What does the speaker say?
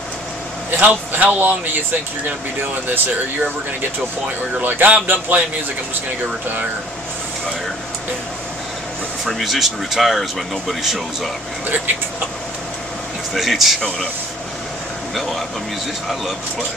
How long do you think you're going to be doing this? Are you ever going to get to a point where you're like, I'm done playing music, I'm just going to go retire? Retire? Yeah. For a musician to retire is when nobody shows up. You know? There you go. If they ain't showing up. No, I'm a musician. I love to play.